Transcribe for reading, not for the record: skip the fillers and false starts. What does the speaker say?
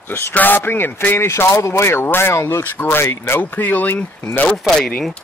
The striping and finish all the way around looks great. No peeling, no fading.